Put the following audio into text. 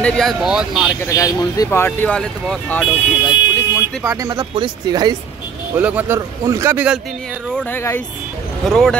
भी आज बहुत मार्केट है गाइस, म्युनिसिपालिटी वाले तो बहुत हार्ड होती है guys. Police municipality मतलब पुलिस थी गाइस, वो लोग मतलब उनका भी गलती नहीं है, रोड है गाइस, रोड है।